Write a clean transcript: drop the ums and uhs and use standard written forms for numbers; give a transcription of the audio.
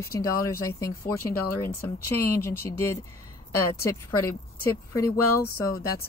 $15, I think $14 and some change, and she did tip pretty well, so that's